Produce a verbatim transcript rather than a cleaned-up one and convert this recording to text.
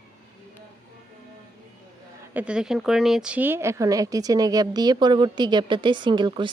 এতে দেখেন করে নিয়েছি। এখন একটি চেনে গ্যাপ দিয়ে পরবর্তী গ্যাপটাতে সিঙ্গেল ক্রোশ।